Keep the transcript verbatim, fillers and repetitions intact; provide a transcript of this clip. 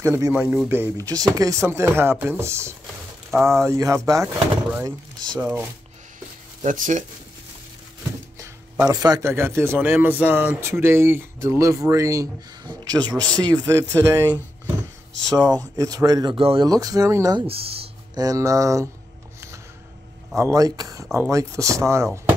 Gonna be my new baby. Just in case something happens, uh, you have backup, right? So that's it. Matter of fact, I got this on Amazon, two-day delivery. Just received it today. So it's ready to go. It looks very nice. And uh, I like, I like the style.